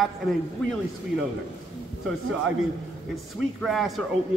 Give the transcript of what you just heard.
And a really sweet odor. So I mean, it's sweetgrass or oatmeal.